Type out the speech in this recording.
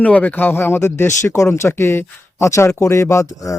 বিভিন্নভাবে খাওয়া হয়। আমাদের দেশি করমচাকে আচার করে বা